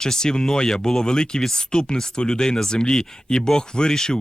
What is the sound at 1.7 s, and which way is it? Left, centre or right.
Speech, left.